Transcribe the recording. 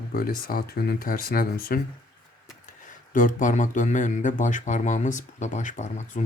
Böyle saat yönünün tersine dönsün. Dört parmak dönme yönünde baş parmağımız burada, baş parmak zoom.